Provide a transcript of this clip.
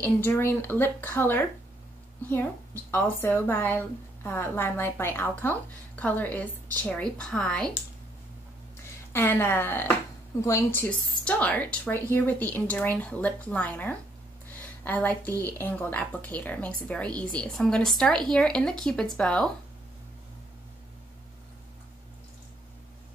Enduring Lip Color here, also by Limelight by Alcone. Color is Cherry Pie. And I'm going to start right here with the Enduring Lip Liner. I like the angled applicator. It makes it very easy. So I'm going to start here in the Cupid's bow.